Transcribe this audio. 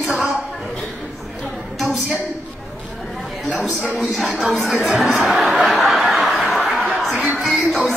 Sarah? Taoussienne? Laotienne, oui, j'ai dit taoussienne. C'est quel pays, Taoussienne?